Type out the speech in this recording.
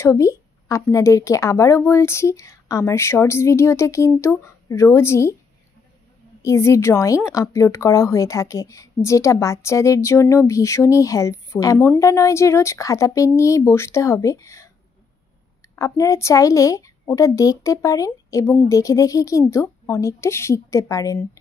ছবি। আপনাদেরকে আবারও বলছি, আমার শর্টস ভিডিওতে কিন্তু রোজই easy drawing upload করা হয়ে থাকে, যেটা বাচ্চাদের জন্য ভীষণই হেল্পফুল। এমনটা নয় যে রোজ খাতা পেন নিয়েই বসতে হবে, আপনারা চাইলে ওটা দেখতে পারেন এবং দেখে দেখেই কিন্তু অনেকটা শিখতে পারেন।